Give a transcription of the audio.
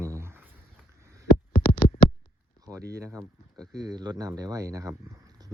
ข้อดีนะครับก็คือรดน้ำได้ไวนะครับ